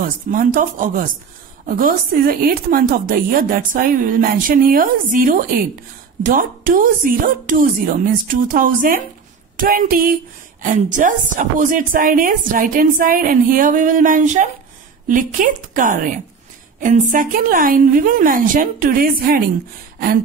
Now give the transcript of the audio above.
Month of August. August is the 8th month of the year. That's why we will mention here 08.2020 means 2020. And just opposite side is right hand side, and here we will mention Likhit Karya. In second line we will mention today's heading, and